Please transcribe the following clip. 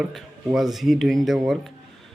Was he doing the work?